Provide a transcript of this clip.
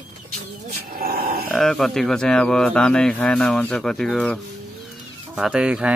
कतिको चाहिँ अब दानै खाएन भन्छ, कतिको भातै खाएन।